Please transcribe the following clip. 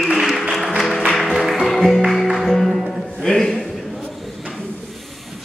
Ready?